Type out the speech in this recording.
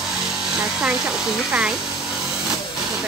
Là sang trọng quý phái.